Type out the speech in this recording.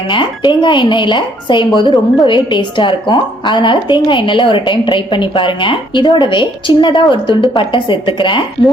தேங்காய் எண்ணெயில செய்யும்போது ரொம்பவே டேஸ்டா இருக்கும். அதனால தேங்காய் எண்ணெயில ஒரு டைம் ட்ரை பண்ணி பாருங்க. இதோடவே சின்னதா ஒரு துண்டு பட்டை சேர்த்துக்கிறேன்.